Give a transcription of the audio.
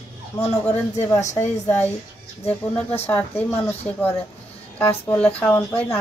মনে করেন যে বাসায় যাই, যে কোনো একটা স্বার্থেই মানুষই করে, কাজ করলে খাওয়ান পাই না।